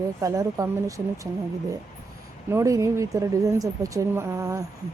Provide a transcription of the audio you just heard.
Colour combination ಚೆನ್ನಾಗಿದೆ. ನೋಡಿ, ನೀವು ಈ ಥರ ಡಿಸೈನ್ ಸ್ವಲ್ಪ ಚೇಂಜ್.